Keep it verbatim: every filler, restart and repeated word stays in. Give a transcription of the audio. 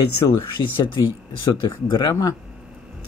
пять целых шестьдесят три сотых грамма.